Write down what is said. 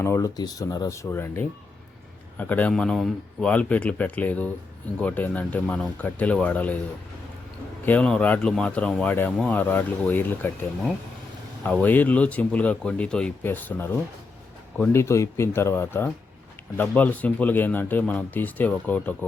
మనోళ్ళు తీస్తున్నారో చూడండి. అక్కడే మనం వాల్పేట్లు పెట్టలేదు. ఇంకోటి ఏంటంటే మనం కట్టెలు వాడలేదు, కేవలం రాడ్లు మాత్రం వాడాము. ఆ రాడ్లకు వైర్లు కట్టాము. ఆ వైర్లు సింపుల్గా కొండితో ఇప్పేస్తున్నారు. కొండితో ఇప్పిన తర్వాత డబ్బాలు సింపుల్గా ఏంటంటే మనం తీస్తే ఒక్కొక్కటి.